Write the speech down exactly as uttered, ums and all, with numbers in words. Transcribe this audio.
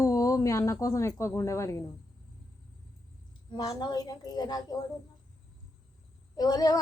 నువ్వు మీ అన్న కోసం ఎక్కువ గుండె పలిగినావు. మా అన్న పోయినాక ఇక నాకు ఎవడు ఉన్నాడు? ఎవరేమో.